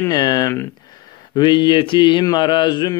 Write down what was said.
ويتيهم أرازم.